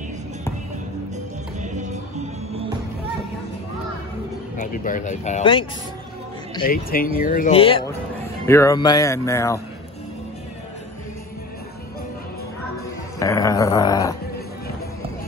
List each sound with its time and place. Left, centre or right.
1.6 s music: right
4.6 s speech: left
6.6 s speech: left; by 9.6 s centre
13.2 s speech: centre